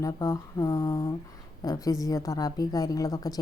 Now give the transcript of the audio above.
അപ്പോൾ ഫിസിയോതെറാപ്പി കാര്യങ്ങളതൊക്കെ.